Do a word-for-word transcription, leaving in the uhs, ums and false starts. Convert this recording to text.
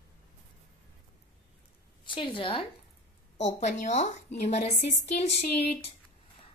Children, open your numeracy skill sheet.